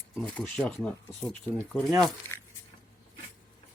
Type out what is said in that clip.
На кущах, на собственных корнях.